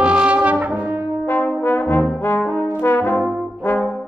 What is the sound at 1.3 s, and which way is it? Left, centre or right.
Trombone, left.